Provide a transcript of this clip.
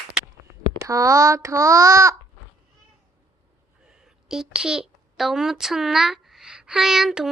더, 더. 이키 너무 쳤나? 하얀.